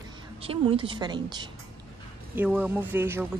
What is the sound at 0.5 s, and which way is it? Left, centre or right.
Speech, centre.